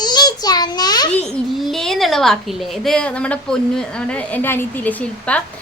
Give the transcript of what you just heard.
ഈ ഇല്ലേ എന്നുള്ള വാക്കില്ലേ, ഇത് നമ്മുടെ പൊന്നു, നമ്മുടെ എന്റെ അനിയത്തിയില്ലേ ശില്പ,